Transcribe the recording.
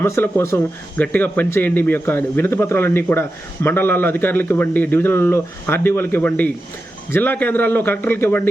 సమస్యల కోసం గట్టిగా పనిచేయండి. మీ యొక్క వినతి పత్రాలన్నీ కూడా మండలాల్లో అధికారులకు ఇవ్వండి, డివిజన్లలో ఆర్డీఓలకు ఇవ్వండి, జిల్లా కేంద్రాల్లో కలెక్టర్లకు ఇవ్వండి.